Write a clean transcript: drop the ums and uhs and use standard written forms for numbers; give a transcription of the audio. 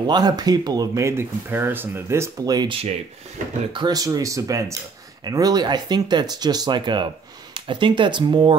A lot of people have made the comparison to this blade shape to the Crissery Sebenza. And really, I think that's just like I think that's more